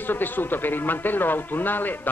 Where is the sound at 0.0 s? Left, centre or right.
Left.